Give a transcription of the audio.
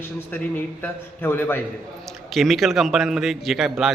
तरी नीट ठेवले पाहिजे. केमिकल कंपन्यांमध्ये जे काय ब्लास्ट.